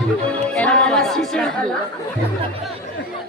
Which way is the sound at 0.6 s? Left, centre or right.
Centre.